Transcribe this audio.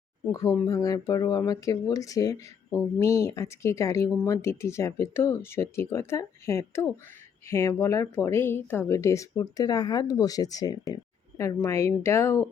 ঘুম ভাঙার পর ও আমাকে বলছে, ও মি আজকে গাড়ি উম্মা দিতে যাবে তো? সত্যি কথা? হ্যাঁ তো। হ্যাঁ বলার পরেই তবে ড্রেস পরতে রাহাত বসেছে। আর মাইন্ডটাও।